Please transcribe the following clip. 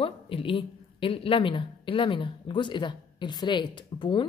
الايه؟ ال lamina. ال lamina الجزء ده ال flat bone.